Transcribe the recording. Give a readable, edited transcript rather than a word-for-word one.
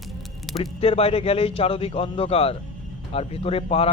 বৃত্তের বাইরে গেলেই চারদিক অন্ধকার, আর ভেতরে পা।